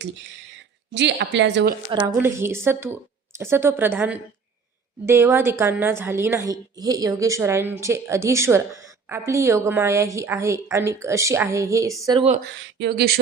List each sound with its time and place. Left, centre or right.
0.9 s a woman's voice: right
1.9 s a woman's voice: centre
12.8 s speech: right